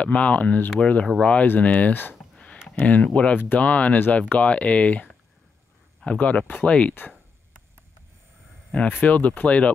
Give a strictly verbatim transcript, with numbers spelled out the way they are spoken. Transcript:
That mountain is where the horizon is. And what I've done is I've got a I've got a plate, and I filled the plate up.